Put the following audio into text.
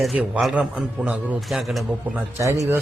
છે વાલરામ અન્નપૂર્ણા ગૃહ, ત્યાં કને બપોરના ચાયની વ્યવસ્થા.